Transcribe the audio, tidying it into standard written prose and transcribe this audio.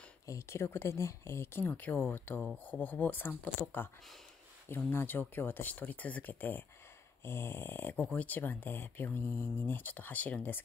記録でね、昨日今日とほぼほぼ散歩とかいろんな状況を私取り続けて、午後一番で病院にね、ちょっと走るんです。